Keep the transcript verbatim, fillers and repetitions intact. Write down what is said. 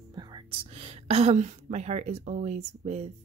My heart's, um, my heart is always with